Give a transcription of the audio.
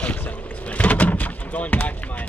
I'm going back to my